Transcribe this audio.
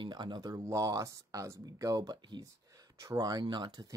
Another loss as we go, but he's trying not to think.